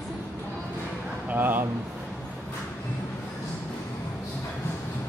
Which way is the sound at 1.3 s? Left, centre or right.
Right.